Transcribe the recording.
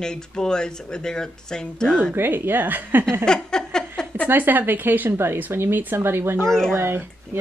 Teenage boys that were there at the same time. Ooh, great, yeah. It's nice to have vacation buddies when you meet somebody when you're away.